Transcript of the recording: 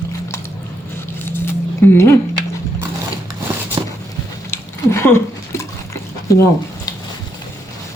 พี่น้อง